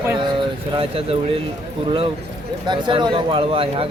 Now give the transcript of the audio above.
शिराळ्याच्या जवळील कुरळप, तालुका वाळवा ह्या.